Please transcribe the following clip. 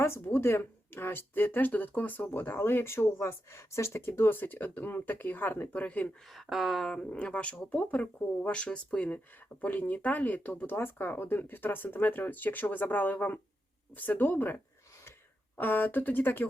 Вас буде теж додаткова свобода. Але якщо у вас все ж таки досить такий гарний перегин вашого попереку, вашої спини по лінії талії, то, будь ласка, 1-1,5 см, якщо ви забрали, вам все добре, то тоді так його.